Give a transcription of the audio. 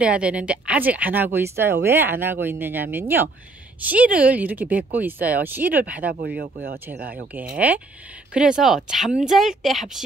해야 되는데 아직 안 하고 있어요. 왜 안 하고 있느냐면요, 씨를 이렇게 맺고 있어요. 씨를 받아보려고요, 제가 요게. 그래서 잠잘 때.